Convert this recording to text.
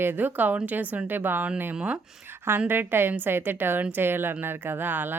Count చేసి ఉంటే బాగున్నేమో. 100 times అయితే టర్న్ చేయాలన్నారు కదా, అలా.